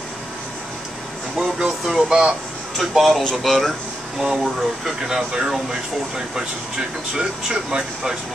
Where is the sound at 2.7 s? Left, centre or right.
Centre.